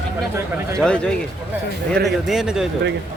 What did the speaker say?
ചോദിക്ക്, നീ തന്നെ ചോദിച്ചോ.